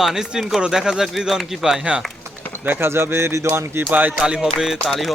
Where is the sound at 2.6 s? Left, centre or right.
Right.